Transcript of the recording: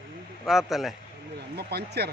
റാത്തല്ലേ? നമ്മ പഞ്ചർ.